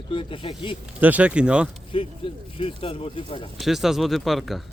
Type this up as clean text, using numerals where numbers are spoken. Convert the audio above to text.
Które te szeki? Te szeki, no. 300 zł para. 300 zł parka.